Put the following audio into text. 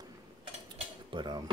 But